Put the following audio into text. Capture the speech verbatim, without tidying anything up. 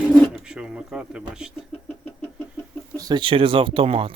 Якщо вмикати, бачите. Все через автомат.